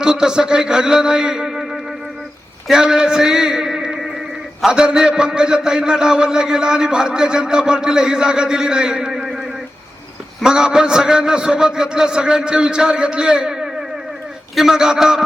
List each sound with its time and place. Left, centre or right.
0.0 s a man's voice: centre
2.7 s a sound: centre
4.7 s a man's voice: centre
10.4 s a man's voice: centre